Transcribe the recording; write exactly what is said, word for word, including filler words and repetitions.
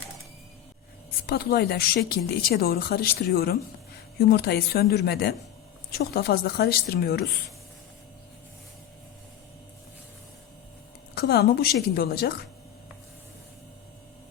Spatula ile şu şekilde içe doğru karıştırıyorum. Yumurtayı söndürmeden çok da fazla karıştırmıyoruz. Kıvamı bu şekilde olacak.